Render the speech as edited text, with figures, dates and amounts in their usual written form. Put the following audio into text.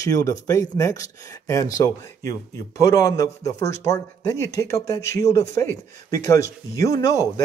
Shield of faith next. And so you put on the first part, then you take up that shield of faith, because you know that.